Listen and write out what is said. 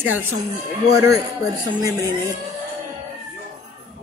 Got some water with some lemon in it.